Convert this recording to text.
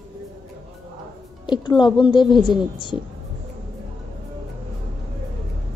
একটু লবণ দিয়ে ভেজে নিচ্ছি।